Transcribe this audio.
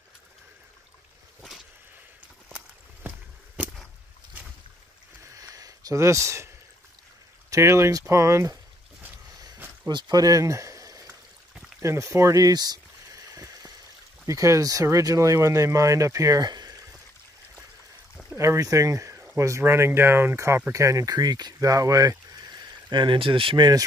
So this tailings pond was put in in the 40s because originally when they mined up here, everything was running down Copper Canyon Creek that way and into the Chemainus